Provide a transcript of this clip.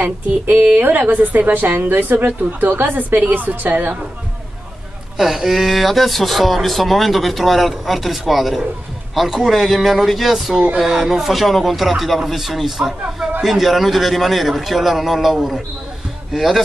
Senti, e ora cosa stai facendo e soprattutto cosa speri che succeda? Adesso mi sto muovendo per trovare altre squadre. Alcune che mi hanno richiesto non facevano contratti da professionista, quindi era inutile rimanere perché io là non ho lavoro. E adesso